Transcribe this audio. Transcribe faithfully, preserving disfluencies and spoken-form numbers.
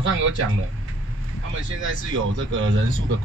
上有讲了，他们现在是有这个人数的。